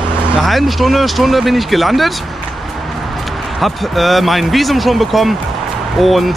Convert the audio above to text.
Eine halbe Stunde, Stunde bin ich gelandet, hab mein Visum schon bekommen und